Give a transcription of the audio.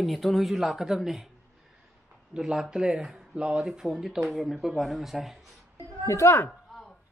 ꯅꯦꯇꯣꯟ ꯍꯣꯏꯁꯨ ꯂꯥꯛꯀꯗꯕꯅꯦ, ꯑꯗꯨ ꯂꯥꯛꯇ ꯂꯩꯔꯦ꯫ ꯂꯥꯛꯑꯣꯗꯤ ꯐꯣꯟꯗꯤ ꯇꯧꯈ꯭ꯔꯕꯅꯦ ꯑꯩꯈꯣꯏ ꯕꯥꯅ ꯉꯁꯥꯏ꯫ ꯅꯦꯇꯣꯟ!